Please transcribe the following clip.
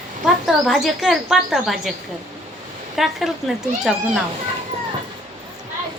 पातळ भाज्या कर, पातळ भाज्या कर. का करत नाही तुमच्या गुणावर?